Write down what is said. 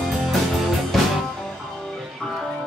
(no speech)